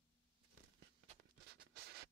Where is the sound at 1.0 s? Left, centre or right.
Right.